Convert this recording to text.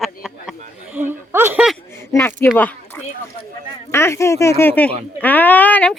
หนักอยู่บ่ อ่ะเทเทเทเท น้ำ